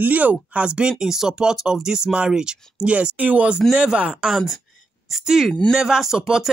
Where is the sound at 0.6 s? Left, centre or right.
Right.